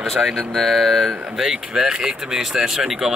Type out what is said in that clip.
We zijn een week weg, ik tenminste. En Sven die kwam